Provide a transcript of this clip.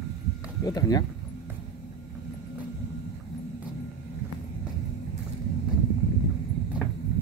끝 아니야?